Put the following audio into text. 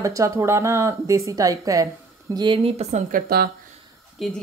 बच्चा थोड़ा ना देसी टाइप का है, ये नहीं पसंद करता कि जी।